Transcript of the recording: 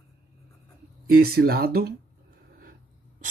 Esse lado.